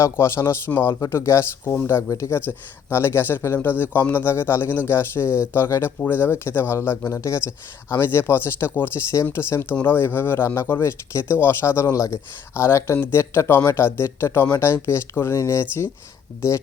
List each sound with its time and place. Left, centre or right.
0.0 s speech: left
1.0 s speech: left
2.4 s speech: left
15.6 s speech: left